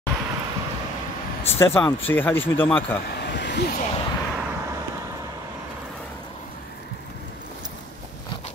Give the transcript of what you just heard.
Stefan, przyjechaliśmy do Maka. Widzę.